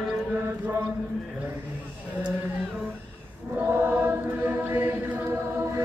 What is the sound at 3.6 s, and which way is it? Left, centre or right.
Choir, right.